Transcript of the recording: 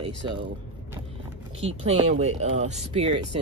So keep playing with spirits.